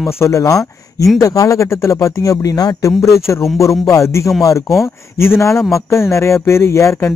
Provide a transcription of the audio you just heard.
நம்ம சொல்லலாம். இந்த காலகட்டத்தில் பார்த்தீங்க அப்படின்னா டெம்பரேச்சர் ரொம்ப ரொம்ப அதிகமாக இருக்கும். இதனால மக்கள் நிறைய பேர் ஏர்